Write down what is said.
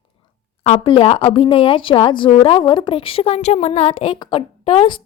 आपल्या अभिनयाच्या जोरावर प्रेक्षकांच्या मनात एक अटळ.